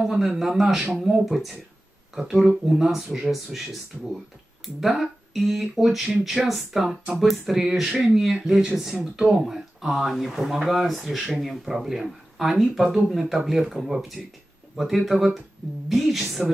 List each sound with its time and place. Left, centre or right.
0.0 s speech: centre
3.9 s speech: right
4.7 s speech: centre